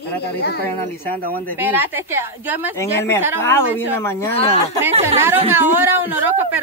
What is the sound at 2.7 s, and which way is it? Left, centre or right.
Speech, centre.